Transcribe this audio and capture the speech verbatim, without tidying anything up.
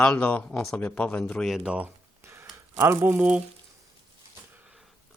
Ronaldo, on sobie powędruje do albumu.